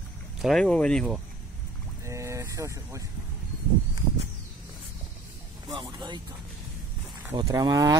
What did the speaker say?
¿Traigo o venís vos? Yo voy. Vamos, Claudito. Otra más.